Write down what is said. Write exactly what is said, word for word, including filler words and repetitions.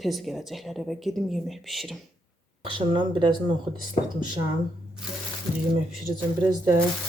Tez gələcəklər evə. Gedim yemək bişirim. Axşamdan biraz noxud islatmışam. İndi yemək bişirəcəm. Biraz da.